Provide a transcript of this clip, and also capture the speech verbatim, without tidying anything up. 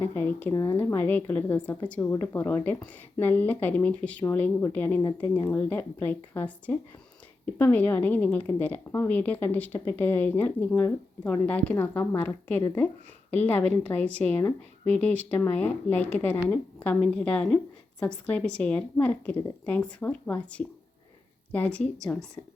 കഴിക്കുന്നത്. നല്ല മഴയൊക്കെ ഉള്ളൊരു ദിവസം. അപ്പോൾ ചൂട് പൊറോട്ടയും നല്ല കരിമീൻ ഫിഷ് മോളിയും കൂട്ടിയാണ് ഇന്നത്തെ ഞങ്ങളുടെ ബ്രേക്ക്ഫാസ്റ്റ്. ഇപ്പം വരുവാണെങ്കിൽ നിങ്ങൾക്കും തരാം. അപ്പം വീഡിയോ കണ്ട് ഇഷ്ടപ്പെട്ട് കഴിഞ്ഞാൽ നിങ്ങൾ ഇതുണ്ടാക്കി നോക്കാൻ മറക്കരുത്. എല്ലാവരും ട്രൈ ചെയ്യണം. വീഡിയോ ഇഷ്ടമായ ലൈക്ക് തരാനും കമന്റ് ഇടാനും സബ്സ്ക്രൈബ് ചെയ്യാനും മറക്കരുത്. Thanks for watching. Raji Johnson.